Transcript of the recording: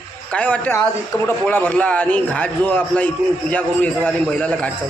काय वाटतं, आज इतका मोठा पोळा भरला आणि घाट जो आपला इथून पूजा करून येतात आणि बैलाला घाट.